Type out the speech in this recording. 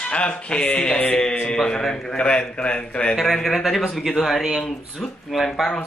Oke. Asik, asik. Sumpah keren, keren. Keren, keren, keren. Keren, keren. Tadi pas begitu hari yang zut ngelempar.